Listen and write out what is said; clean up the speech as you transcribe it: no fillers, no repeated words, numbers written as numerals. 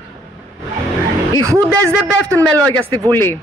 Οι χούντες δεν πέφτουν με λόγια στη Βουλή.